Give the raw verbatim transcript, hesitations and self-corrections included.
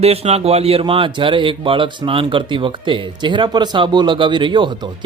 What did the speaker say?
દેશના ગ્વાલિયરમાં જ્યારે એક બાળક સ્નાન કરતી વખતે ચહેરા પર સાબુ લગાવી રહ્યો હતો.